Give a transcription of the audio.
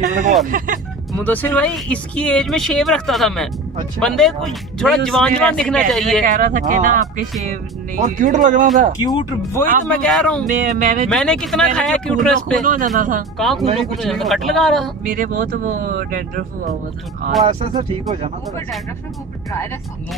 मुदस्सिर भाई, इसकी एज में शेव रखता था मैं। अच्छा। बंदे को थोड़ा जवान जवान दिखना चाहिए। कह रहा था कि ना आपके शेव नहीं और क्यूट लगना था। क्यूट वही तो मैं कह रहा हूँ। मैंने कितना खाया क्यूटनेस पे। हो जाना था। कहाँ खून हो जाना, कट लगा रहा था। मेरे बहुत वो डैंड्रफ हुआ हुआ था। वो ऐसा ऐसा ठीक हो जाना था। ऊपर डैंड्रफ है, ऊपर ड्राइनेस।